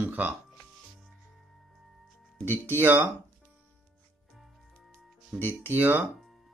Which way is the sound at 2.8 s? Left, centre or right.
Right.